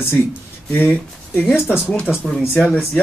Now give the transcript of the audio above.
Sí, en estas juntas provinciales ya.